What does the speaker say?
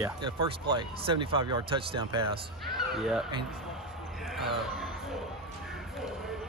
Yeah, first play, 75-yard touchdown pass. Yeah. And.